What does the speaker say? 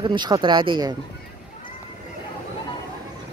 مش خطر، عادية يعني.